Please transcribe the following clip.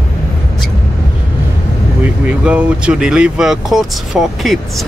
We go to deliver coats for kids.